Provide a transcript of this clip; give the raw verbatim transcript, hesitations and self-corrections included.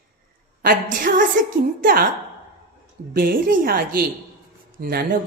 ಅಧ್ಯಾಸಕ್ಕಿಂತ ಬೇರೆಯಾಗಿ ನನಗೂ.